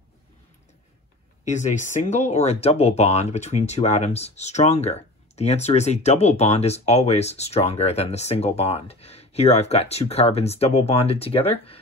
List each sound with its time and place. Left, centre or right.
1.4 s speech: left